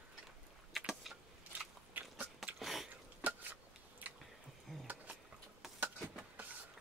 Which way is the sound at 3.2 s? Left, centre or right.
Right.